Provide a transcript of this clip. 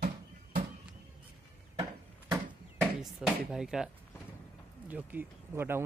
इस शशि भाई का जो कि गोडाउन।